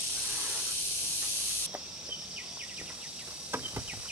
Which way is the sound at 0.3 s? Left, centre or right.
Right.